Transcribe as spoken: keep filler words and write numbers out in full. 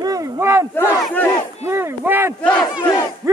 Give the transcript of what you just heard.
We want justice. We want justice.